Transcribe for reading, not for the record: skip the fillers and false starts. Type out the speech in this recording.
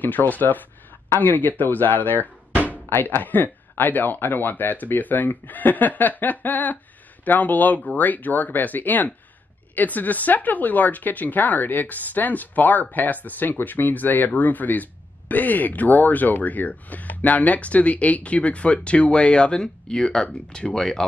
Control stuff. I'm gonna get those out of there. I don't want that to be a thing. Down below, great drawer capacity, and it's a deceptively large kitchen counter. It extends far past the sink, which means they had room for these big drawers over here. Now, next to the 8 cubic foot two-way oven,